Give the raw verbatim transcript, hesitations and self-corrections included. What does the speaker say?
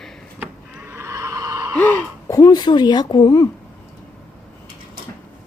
곰 소리야, 곰.